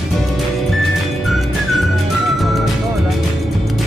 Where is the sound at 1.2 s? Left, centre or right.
Centre.